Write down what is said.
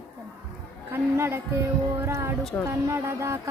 ಕನ್ನಡಕ್ಕೆ ಹೋರಾಡು ಕನ್ನಡದ.